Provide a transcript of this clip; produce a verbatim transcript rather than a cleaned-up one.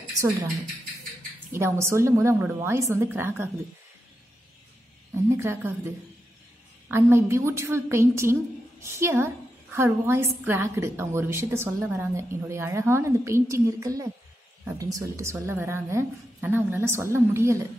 சொல்கிறாங்க. இதை அவங்க சொல்லும் போது அவங்களோட வாய்ஸ் வந்து கிராக் ஆகுது. என்ன கிராக் ஆகுது? And my beautiful painting, here her voice cracked. அவங்க ஒரு விஷயத்த சொல்ல வராங்க, என்னுடைய அழகான அந்த பெயிண்டிங் இருக்குல்ல அப்படின்னு சொல்லிட்டு சொல்ல வராங்க. ஆனால் அவங்களால சொல்ல முடியலை.